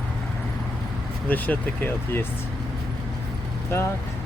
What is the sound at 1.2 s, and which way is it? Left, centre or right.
Speech, left.